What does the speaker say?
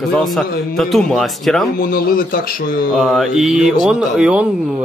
Оказался тату-мастером. Ми йому налили так, що И он